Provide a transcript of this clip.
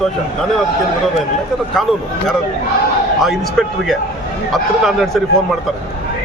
ನಾನೇ ಅದಕ್ಕೆ ವಿರೋಧ ಏನಿಲ್ಲ, ಯಾಕಂದ್ರೆ ಕಾನೂನು. ಯಾರಾದ್ರು ಆ ಇನ್ಸ್ಪೆಕ್ಟರ್ಗೆ 10ರಿಂದ 12 ಸರಿ ಫೋನ್ ಮಾಡ್ತಾರೆ.